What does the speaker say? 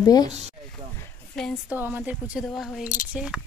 Friends, তো আমাদের পুজো দেওয়া হয়ে গেছে।